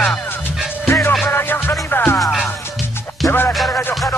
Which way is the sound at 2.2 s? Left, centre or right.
Centre.